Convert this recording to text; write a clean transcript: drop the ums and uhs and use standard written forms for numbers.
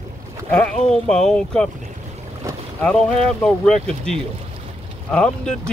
I own my own company. I don't have no record deal. I'm the